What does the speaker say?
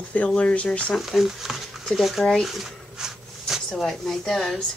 Fillers or something to decorate. So I made those.